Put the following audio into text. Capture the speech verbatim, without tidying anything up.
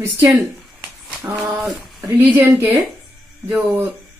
Christian religion के जो।